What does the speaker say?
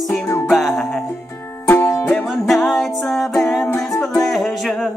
Seemed right. There were nights of endless pleasure.